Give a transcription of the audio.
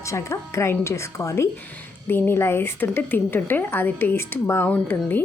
Grind చేసుకోవాలి. దీన్ని ఇలా వేస్తుంటే తింటుంటే అది టేస్ట్ బాగుంటుంది.